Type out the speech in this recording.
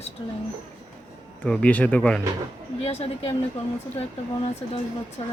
কষ্ট লাগে। তো বিয়ে শাদী তো করেন না? বিয়ে শাদী কেমনে করবো? ছোট একটা বোন আছে 10 বছর।